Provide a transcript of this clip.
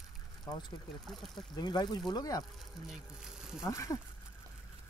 Pause करके रखिए तब तक। जमील भाई कुछ बोलोगे आप? नहीं कुछ। हाँ?